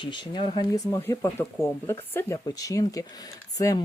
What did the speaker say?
Очищення організму, гепатокомплекс, це для печінки, це